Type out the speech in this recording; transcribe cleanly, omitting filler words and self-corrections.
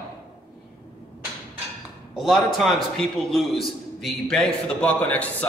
A lot of times people lose the bang for the buck on exercise.